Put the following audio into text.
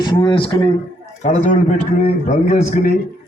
Shoe వేసుకుని, కళ్ళజోళ్ళు పెట్టుకుని, రంగు వేసుకుని.